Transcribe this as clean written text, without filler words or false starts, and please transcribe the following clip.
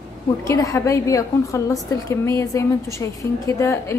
وبكده حبايبي أكون خلصت الكمية زي ما أنتم شايفين كده.